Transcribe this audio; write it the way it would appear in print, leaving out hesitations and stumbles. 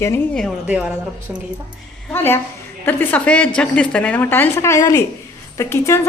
आणि एवढं देवाला जरा पुसून घ्यायचं झाल्या तर ती सफेद झक दिसतं, नाही मग टाईल्स काय झाली तर किचन.